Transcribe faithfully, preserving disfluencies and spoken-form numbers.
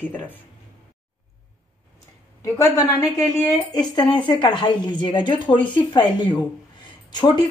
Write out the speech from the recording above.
की तरफ। रिकवत बनाने के लिए इस तरह से कढ़ाई लीजिएगा जो थोड़ी सी फैली हो, छोटी।